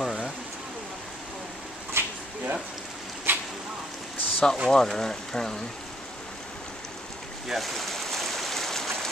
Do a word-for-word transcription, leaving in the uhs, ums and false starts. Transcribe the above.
Yeah? Salt water, apparently. Yes.